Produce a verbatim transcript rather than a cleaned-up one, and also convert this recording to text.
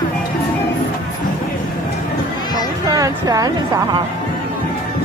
农村全是小孩。